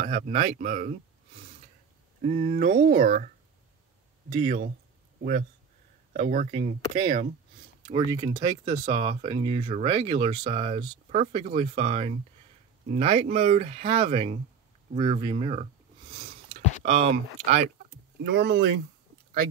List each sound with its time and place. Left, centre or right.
0.0 s speech: right
2.2 s speech: right
4.4 s speech: right
6.1 s speech: right
15.0 s a sound: right
16.8 s speech: right
18.2 s speech: right